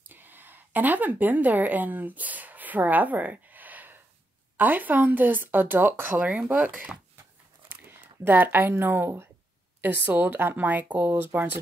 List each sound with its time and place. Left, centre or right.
0.1 s a woman's voice: right
7.6 s speech: right